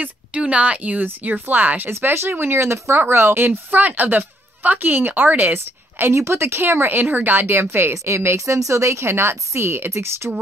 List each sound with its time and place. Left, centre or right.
0.4 s speech: right
1.9 s speech: right
6.1 s speech: right
7.9 s a woman's voice: right
8.6 s a woman's voice: right